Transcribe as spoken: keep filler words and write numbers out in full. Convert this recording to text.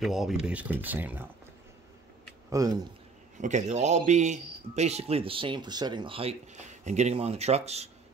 They'll all be basically the same now. Other than, okay, they'll all be basically the same for setting the height and getting them on the trucks.